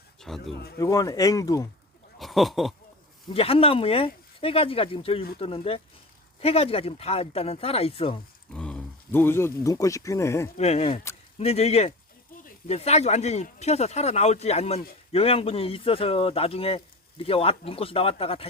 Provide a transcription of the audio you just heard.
자두. 요건 앵두. 이게 한 나무에 세 가지가 지금 저기 붙었는데 세 가지가 지금 다 일단은 살아 있어. 너 눈꽃이 피네. 예, 예. 근데 이제 이게 이제 싹이 완전히 피어서 살아 나올지 아니면 영양분이 있어서 나중에 이렇게 눈꽃이 나왔다가 다시.